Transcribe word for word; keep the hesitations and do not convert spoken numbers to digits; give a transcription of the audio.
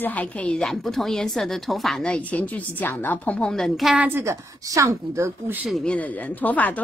还可以染不同颜色的头发呢？以前就是这样的，蓬蓬的。你看他这个上古的故事里面的人，头发都。